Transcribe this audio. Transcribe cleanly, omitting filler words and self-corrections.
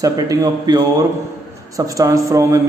Separating of pure substance from a.